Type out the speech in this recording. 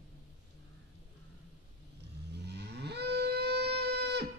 (no speech)